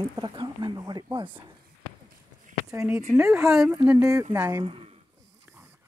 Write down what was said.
But I can't remember what it was. So he needs a new home and a new name.